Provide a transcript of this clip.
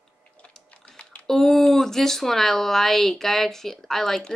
Oh, this one I like. I like.